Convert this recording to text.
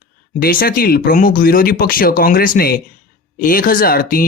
देशातील प्रमुख विरोधी पक्ष काँग्रेसने 1300.